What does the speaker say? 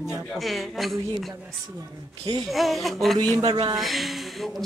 Oluyimba lwa CRK, oluyimba lwa.